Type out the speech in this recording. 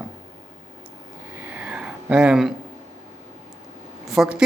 Фактично.